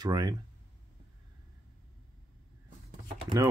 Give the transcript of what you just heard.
Right? No.